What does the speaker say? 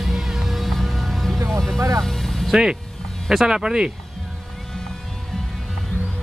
¿Viste cómo se para? Sí, esa la perdí.